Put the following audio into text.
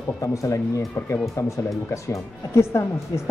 Apostamos a la niñez? ¿Por qué apostamos a la educación? Aquí estamos.